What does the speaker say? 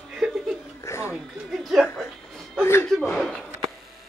Ò, gu dearbh. An e mamaid?